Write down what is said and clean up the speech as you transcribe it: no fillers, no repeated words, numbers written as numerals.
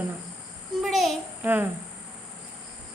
ഇവിടെ. ആ.